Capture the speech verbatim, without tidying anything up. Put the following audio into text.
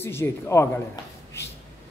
Jeito. Ó, galera.